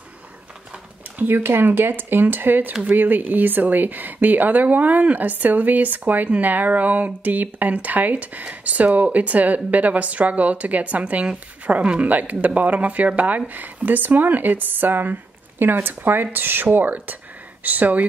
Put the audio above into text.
You can get into it really easily. The other one, Silvie, is quite narrow, deep and tight, so it's a bit of a struggle to get something from like the bottom of your bag. This one, it's you know, it's quite short, so you